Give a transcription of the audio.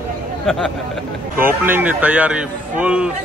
તો ઓપનિંગની તૈયારી ફૂલ.